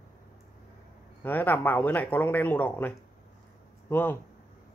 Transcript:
Đấy, đảm bảo với lại có long đen màu đỏ này, đúng không?